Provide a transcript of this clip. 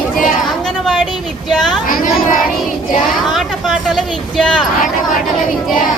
Anganwadi విద్య, ఆటపాటల విద్య.